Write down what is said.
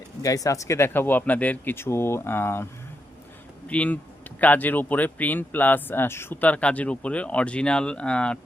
Guys, আজকে দেখাবো আপনাদের কিছু প্রিন্ট কাজের উপরে, প্রিন্ট প্লাস সুতার কাজের উপরে অরিজিনাল।